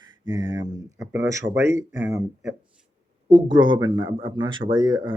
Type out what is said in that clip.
আপনারা সবাই উগ্র হবেন না। আপনারা সবাই।